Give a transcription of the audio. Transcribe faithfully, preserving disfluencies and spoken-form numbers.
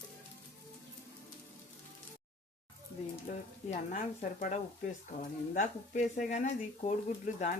దీంట్లో ఈ అన్నానికి సరిపడా ఉప్పు వేసుకోవాలి. ఇందాక ఉప్పు వేసే కానీ అది కోడిగుడ్లు దాని.